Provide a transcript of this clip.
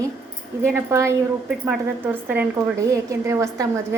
ಇದೇನಪ್ಪ ಇವರು ಉಪ್ಪಿಟ್ಟು ಮಾಡೋದು ತೋರಿಸ್ತಾರೆ ಅನ್ಕೋಬೇಡಿ, ಏಕೆಂದರೆ ಹೊಸ್ದಾಗಿ ಮದುವೆ.